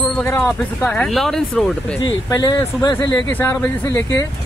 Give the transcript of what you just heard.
Road वगैरह office का है। लॉरेंस रोड पे जी। पहले सुबह से लेके 4 बजे से लेके।